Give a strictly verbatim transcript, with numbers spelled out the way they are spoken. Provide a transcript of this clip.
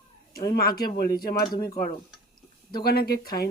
আমি মাকে বলি যে মা তুমি করো, দোকানে কেক খাই না।